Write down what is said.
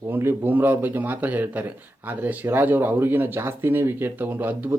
Only Bumrah ಅವ್ರ ಬಗ್ಗೆ ಮಾತ್ರ ಹೇಳ್ತಾರೆ. ಆದರೆ ಸಿರಾಜ್ ಅವರು ಅವ್ರಿಗಿನ ಜಾಸ್ತಿನೇ ವಿಕೆಟ್ ತೊಗೊಂಡು ಅದ್ಭುತ.